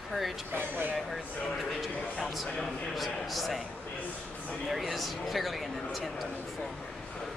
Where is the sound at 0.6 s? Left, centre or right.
Right.